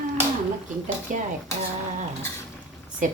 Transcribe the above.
มากินกับยายค่ะ